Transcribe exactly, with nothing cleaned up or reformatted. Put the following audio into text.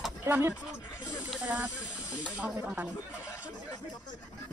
Kaya mo yan. Kaya, ako ito ang kanin.